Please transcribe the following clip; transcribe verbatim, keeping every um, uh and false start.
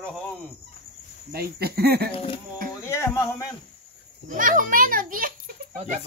Son veinte. Como diez más o menos. Más o menos diez.